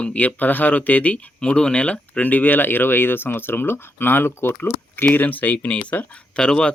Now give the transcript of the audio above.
16వ తేదీ 3వ నెల 2025 సంవత్సరంలో 4 కోట్లు క్లియరెన్స్ అయిపోయినాయి సార్. తరువాత.